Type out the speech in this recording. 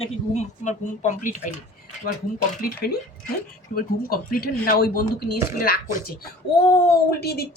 নাকি ঘুম, তোমার ঘুম কমপ্লিট হয়নি, তোমার ঘুম কমপ্লিট হয়নি, হ্যাঁ তোমার ঘুম কমপ্লিট হয়নি না? ওই বন্ধুকে নিয়ে স্কুলে রাগ করেছে, ও উল্টিয়ে দিচ্ছে।